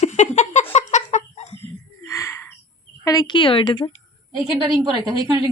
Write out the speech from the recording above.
আরে কি হয় এটা তো? এইখানটা রিং পরাইতে হয়, এইখানে।